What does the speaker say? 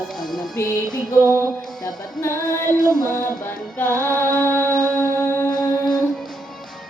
Pag nabibigo, dapat na lumaban ka.